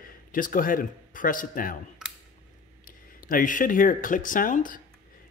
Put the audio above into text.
Just go ahead and press it down. Now you should hear a click sound.